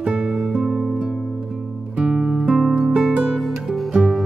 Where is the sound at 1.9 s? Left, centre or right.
Right.